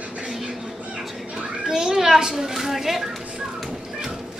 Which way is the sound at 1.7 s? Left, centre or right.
Centre.